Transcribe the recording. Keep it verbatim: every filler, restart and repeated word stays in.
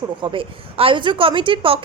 শুরু হবে। আয়োজক কমিটির পক্ষে।